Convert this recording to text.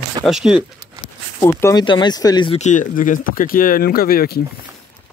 Acho que o Tommy tá mais feliz do que porque aqui ele nunca veio aqui.